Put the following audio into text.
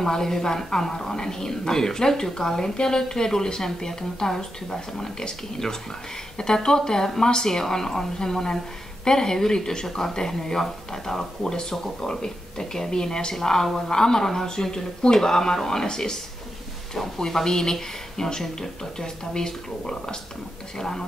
Normaali hyvän Amaronen hinta. Niin just. Löytyy kalliimpia, löytyy edullisempia, mutta tämä on just hyvä semmoinen keskihinta. Just näin. Ja tämä tuottaja Masi on semmoinen perheyritys, joka on tehnyt jo, taitaa olla kuudes sukupolvi, tekee viinejä sillä alueella. Amaronehan on syntynyt, kuiva Amarone siis, se on kuiva viini, niin on syntynyt 1950-luvulla vasta, mutta siellä on